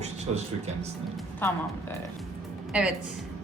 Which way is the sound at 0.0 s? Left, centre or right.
Centre.